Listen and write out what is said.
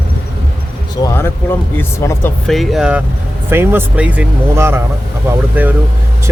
So Anakkulam is one of the famous place in മൂന്നാറാണ്. അപ്പോൾ അവിടുത്തെ ഒരു